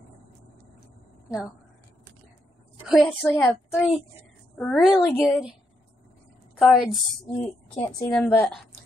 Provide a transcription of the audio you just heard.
No. We actually have three really good cards. You can't see them, but.